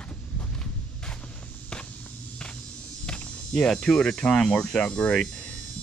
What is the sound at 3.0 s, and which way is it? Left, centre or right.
Cricket, left.